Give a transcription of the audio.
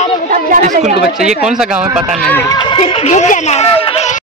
School के बच्चे। ये कौन सा गांव है पता नहीं मुझे। फिर झुक जाना।